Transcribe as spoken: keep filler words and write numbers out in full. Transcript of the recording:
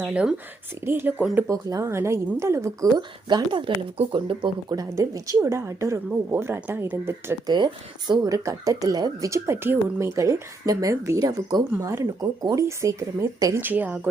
சீரியலில் கொண்டு போகலாம், ஆனால் இந்த அளவுக்கு காண்டாகிற அளவுக்கு கொண்டு போகக்கூடாது. விஜயோட ஆட்டம் ரொம்ப ஓவராக தான் இருந்துகிட்ருக்கு. ஸோ ஒரு கட்டத்தில் விஜய் பற்றிய உண்மைகள் நம்ம வீராவுக்கோ மாறனுக்கோ கூடிய சீக்கிரமே தெரிஞ்சே ஆகும்.